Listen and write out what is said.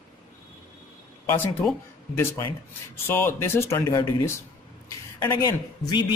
Passing through this point. So this is 25 degrees. And again VBA.